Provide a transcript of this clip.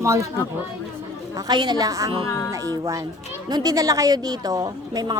Umayos na po. Ah, kayo na lang ang naiwan. Nung dinala kayo dito, may mga